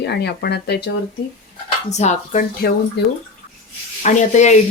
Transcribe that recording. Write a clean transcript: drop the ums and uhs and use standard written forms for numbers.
आणि आपण आता याच्यावरती झाकण ठेवून देऊ. आणि आता या इडली.